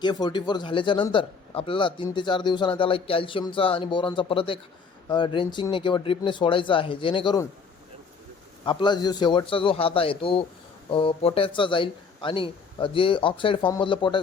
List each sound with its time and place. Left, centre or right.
0.0 s a man's voice: centre
8.6 s a man's voice: centre